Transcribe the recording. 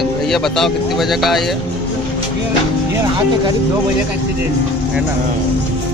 भैया बताओ कितने बजे का है ये? ये रात के करीब 2 बजे का एक्सीडेंट है ना।